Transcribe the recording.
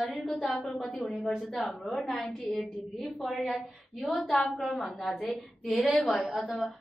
शरीरको तापक्रम कति हुने गर्छ त हाम्रो 98 डिग्री फरेनहाइट। यो तापक्रमभन्दा चाहिँ धेरै भयो अथवा।